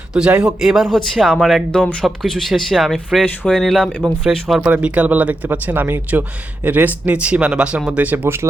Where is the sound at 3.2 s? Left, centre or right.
Centre.